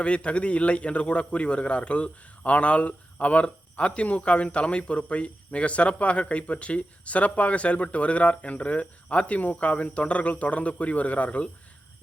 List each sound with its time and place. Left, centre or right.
0.0 s a man's voice: left